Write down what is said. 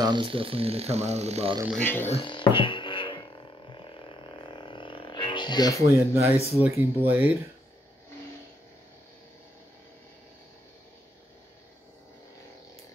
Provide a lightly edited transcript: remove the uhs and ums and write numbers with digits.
Is definitely going to come out of the bottom right there. Definitely a nice looking blade.